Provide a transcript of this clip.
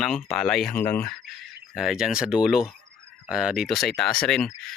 Ng palay hanggang dyan sa dulo. Dito sa itaas rin.